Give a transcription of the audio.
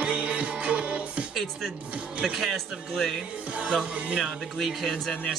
It's the cast of Glee, the Glee kids, and their